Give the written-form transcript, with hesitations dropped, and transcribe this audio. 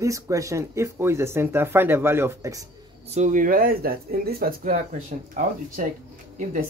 This question, if O is the center, find the value of x. So we realize that in this particular question, I want to check if the